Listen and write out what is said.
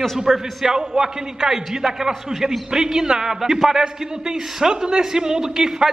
Superficial ou aquele encardido, aquela sujeira impregnada. E parece que não tem santo nesse mundo que faz.